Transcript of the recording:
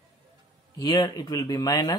Here it will be minus.